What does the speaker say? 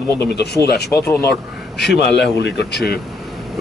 Mondom, mint a szódás patronnak, simán lehullik a cső.